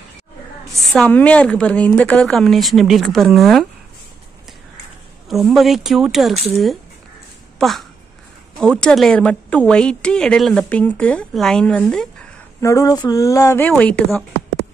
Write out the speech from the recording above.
செம்மையாக இருக்குது பாருங்கள். இந்த கலர் காம்பினேஷன் எப்படி இருக்குது பாருங்கள், ரொம்பவே க்யூட்டாக இருக்குது. பா, அவுட்டர் லேயர் மட்டும் ஒயிட்டு, இடையில இந்த பிங்க்கு லைன் வந்து நடுவில் ஃபுல்லாகவே ஒயிட்டு தான்.